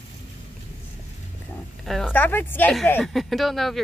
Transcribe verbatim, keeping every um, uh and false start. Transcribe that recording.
I don't Stop escaping! I don't know if you're.